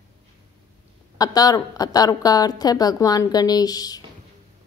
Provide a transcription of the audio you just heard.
अथर्व, अथर्व का अर्थ है भगवान गणेश।